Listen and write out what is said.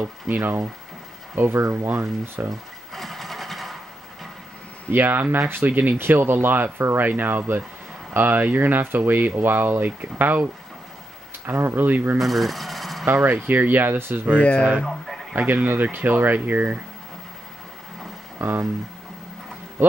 You know, over one, so. Yeah, I'm actually getting killed a lot for right now, but you're going to have to wait a while, like about, I don't really remember, about right here. Yeah, this is where it's at. I get another kill right here. I